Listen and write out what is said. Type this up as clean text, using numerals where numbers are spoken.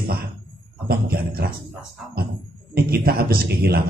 Abang jangan keras-keras amat. Ini kita habis kehilangan.